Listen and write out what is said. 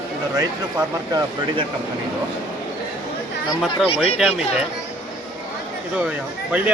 ಇದು ರೈತರು farmer producer company ಇದು. ನಮ್ಮ ಹತ್ರ ವೈಟ್ ಯಾಮ್ ಇದೆ. ಇದು ಬಳ್ಳಿ.